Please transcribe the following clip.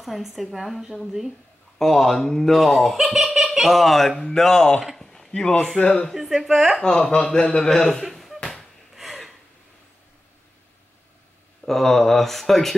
Ton Instagram aujourd'hui. Oh non! Oh non! Ils vont cell? Je sais pas. Oh bordel de merde! Oh fuck.